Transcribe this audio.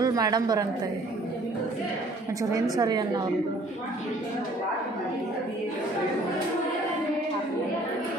Madam ಬರಂಗ್ತದೆ ಒಂಚೂರು ಹಿಂದೆ ಸರಿ ಅನ್ನೋರು.